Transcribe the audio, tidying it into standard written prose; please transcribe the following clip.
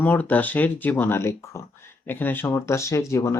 সমর দাসের জীবনালেখ্য। এখানে সমর দাসের জীবন।